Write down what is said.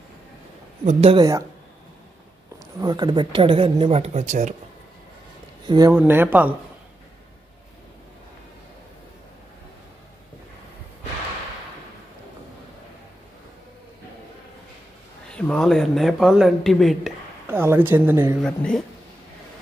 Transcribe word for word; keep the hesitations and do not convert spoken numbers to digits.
బుద్ధగయ అక్కడ పెట్టాడుగా, అన్నీ పట్టుకొచ్చారు. ఇవేమో నేపాల్. హిమాలయ, నేపాల్ అండ్ టిబెట్ వాళ్ళకి చెందినవి ఇవన్నీ.